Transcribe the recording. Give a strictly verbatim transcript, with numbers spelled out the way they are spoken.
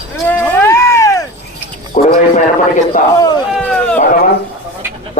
కుడివైపు ఎనపటికిత్త భగవంత్.